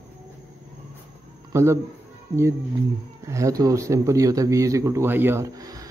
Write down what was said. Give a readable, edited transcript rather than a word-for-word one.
मतलब ये है तो सिंपल ही होता है, V is equal to IR।